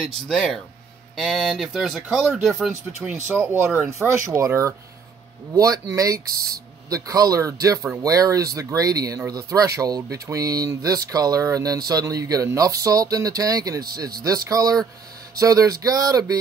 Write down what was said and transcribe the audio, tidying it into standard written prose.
It's there. And if there's a color difference between saltwater and freshwater, what makes the color different? Where is the gradient or the threshold between this color and then suddenly you get enough salt in the tank and it's this color? So there's got to be